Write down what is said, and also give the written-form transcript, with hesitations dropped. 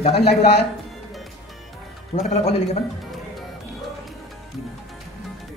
ज़्यादा ही लाइट हो रहा है, थोड़ा सा कलर और ले लेंगे अपन।